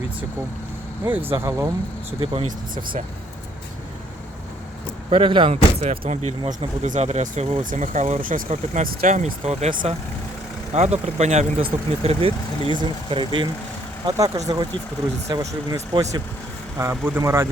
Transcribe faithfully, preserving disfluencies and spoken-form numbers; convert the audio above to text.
Відсіку. Ну і взагалом сюди поміститься все. Переглянути цей автомобіль можна буде за адресою вулиця Михайла Грушевського, п'ятнадцять А, місто Одеса. А до придбання він доступний кредит, лізинг, трейдин, а також за готівку, друзі, це ваш улюблений спосіб. Будемо раді.